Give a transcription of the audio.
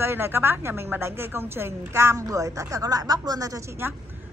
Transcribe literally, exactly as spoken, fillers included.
Cây này các bác nhà mình mà đánh cây công trình, cam, bưởi, tất cả các loại bóc luôn ra cho chị nhá.